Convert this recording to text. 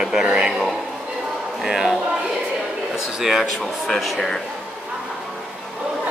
A better angle. Yeah. This is the actual fish here.